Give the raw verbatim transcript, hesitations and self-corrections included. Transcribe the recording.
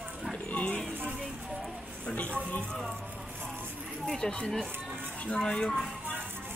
あれあれ。ゆうちゃん死ぬ。死なないよ。